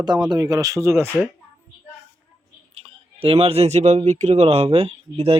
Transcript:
দামাদামি করার সুযোগ আছে। তো এমার্জেন্সিভাবে বিক্রি করা হবে। বিদায়।